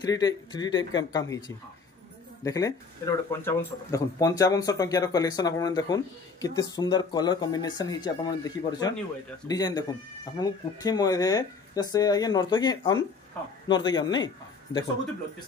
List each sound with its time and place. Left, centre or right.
0.0 s speech: centre
2.4 s a man's voice: centre